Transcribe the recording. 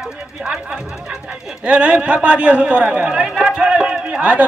बिहारी। ए नहीं खपा दिए सो तोरा के। नहीं ना छोड़े। हाँ तो।